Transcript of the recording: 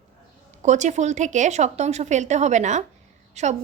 কচি ফুল থেকে শক্ত অংশ ফেলতে হবে না, সব।